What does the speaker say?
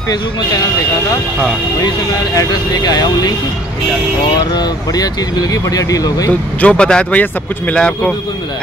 Facebook में channel देखा था, वहीं से मैं एड्रेस लेके आया हूँ लिंक, और बढ़िया चीज़ मिल गई, बढ़िया डील हो गई। तो जो बताया था भैया सब कुछ मिला है आपको? बिल्कुल मिला है।